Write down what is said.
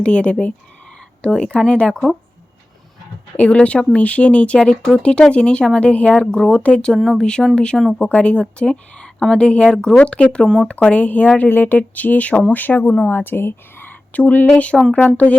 দিয়ে দেবে। তো এখানে দেখো এগুলো সব মিশিয়ে নিয়েছি। আর এই প্রতিটা জিনিস আমাদের হেয়ার গ্রোথের জন্য ভীষণ ভীষণ উপকারী হচ্ছে, আমাদের হেয়ার গ্রোথকে প্রমোট করে, হেয়ার রিলেটেড যে সমস্যাগুলো আছে, চুলের সংক্রান্ত যে।